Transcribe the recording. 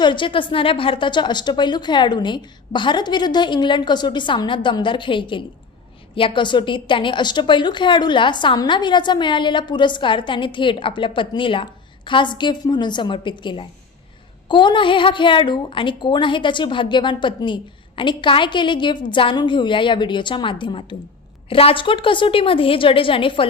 चर्चेत असणाऱ्या भारताच्या अष्टपैलू खेळाडूने भारत विरुद्ध इंग्लंड कसोटी सामन्यात दमदार खेळी केली. या कसोटीत त्याने अष्टपैलू खेळाडूला सामनावीराचा मिळालेला पुरस्कार त्याने थेट आपल्या पत्नीला खास गिफ्ट म्हणून समर्पित केला आहे. कोण आहे हा खेळाडू आणि कोण आहे त्याची भाग्यवान पत्नी आणि काय केले गिफ्ट, जाणून घेऊया या व्हिडिओच्या माध्यमातून. राजकोट कसोटीमध्ये जडेजाने.